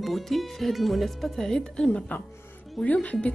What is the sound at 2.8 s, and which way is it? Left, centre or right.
Speech, left.